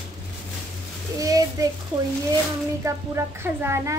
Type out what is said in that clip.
ये देखो, ये मम्मी का पूरा खजाना।